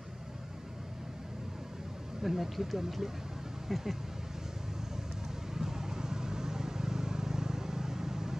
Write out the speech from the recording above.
មិនមកជួយទៅមកធ្លាក់។